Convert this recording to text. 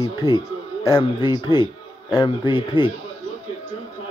MVP, MVP, MVP.